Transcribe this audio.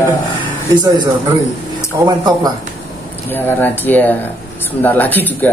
Iso iso ngeri. Pokoknya top lah. Ya, karena dia sebentar lagi juga.